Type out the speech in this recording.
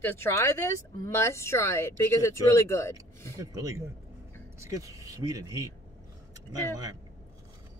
To try this, must try it because it's really good. It's really good. It's good sweet and heat. I'm not gonna lie.